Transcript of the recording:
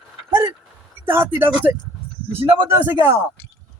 আরে, হাতিটা করছে, মেশিনটা বন্ধ হয়েছে গা।